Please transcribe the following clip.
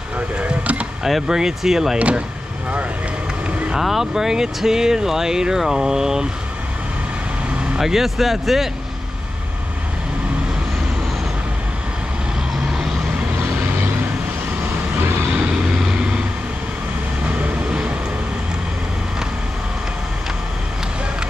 Okay. I'll bring it to you later. All right. I'll bring it to you later on. I guess that's it.